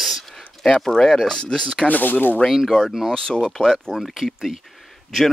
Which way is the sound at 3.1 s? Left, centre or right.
Centre.